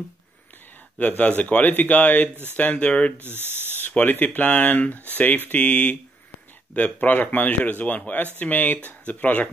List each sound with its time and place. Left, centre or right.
0.9 s speech: left
3.2 s speech: right
4.0 s speech: left